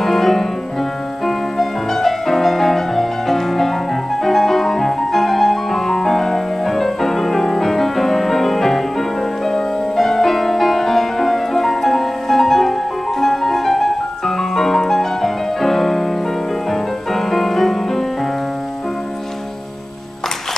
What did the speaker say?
(no speech)